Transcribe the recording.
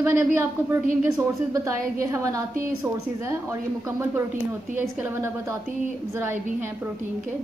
मैंने अभी आपको प्रोटीन के सोर्सेज बताए, ये हैवानाती सोर्सेज हैं और ये मुकम्मल प्रोटीन होती है। इसके अलावा नबाताती ज़राए भी हैं प्रोटीन के।